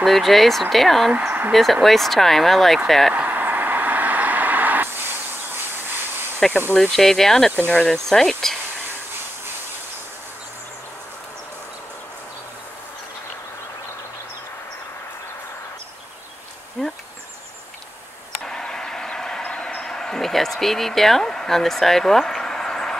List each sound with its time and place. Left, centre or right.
0.0 s speech: centre
1.1 s speech: right
1.5 s speech: centre
3.2 s vehicle: right
6.7 s speech: centre
7.5 s speech: left
8.1 s speech: centre
16.8 s insect: centre
18.4 s a sound: centre